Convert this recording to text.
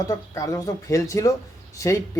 হয়তো কার্যবশত ফেলছিল, সেই।